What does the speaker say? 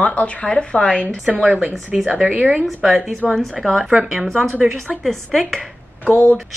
I'll try to find similar links to these other earrings, but these ones I got from Amazon. So they're just like this thick gold